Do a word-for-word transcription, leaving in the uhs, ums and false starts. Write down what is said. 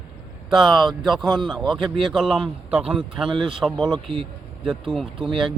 তা যখন ওকে বিয়ে করলাম তখন ফ্যামিলির সব বলো কি যে তুমি এক।